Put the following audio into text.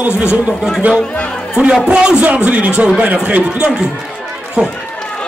Alles weer zondag, dankjewel. Voor die applaus, dames en heren. Ik zou het bijna vergeten te bedanken. Goh.